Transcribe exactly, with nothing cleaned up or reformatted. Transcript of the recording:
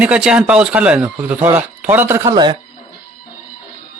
का चहा पाऊस खाल्लाय ना फक्त थोडा थोडा तर खाल्लाय.